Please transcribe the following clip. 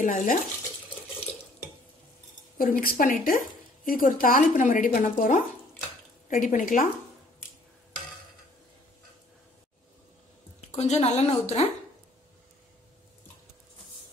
அதில் ஒரு மிக்ஸ் பண்ணிவிட்டு இதுக்கு ஒரு தாளிப்பு நம்ம ரெடி பண்ண போகிறோம். ரெடி பண்ணிக்கலாம். கொஞ்சம் நல்லெண்ணெய் ஊற்றுறேன்.